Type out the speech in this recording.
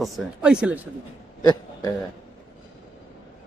আছে। ওই ছেলের সাথে। হ্যাঁ।